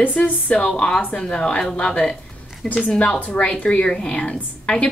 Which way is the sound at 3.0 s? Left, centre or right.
Left.